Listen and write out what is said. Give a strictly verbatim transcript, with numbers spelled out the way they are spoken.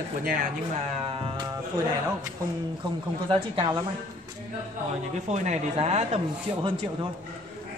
Của nhà nhưng mà phôi này nó không không không có giá trị cao lắm anh. Rồi những cái phôi này thì giá tầm triệu hơn triệu thôi.